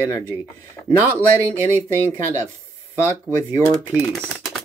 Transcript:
Energy. Not letting anything kind of fuck with your peace.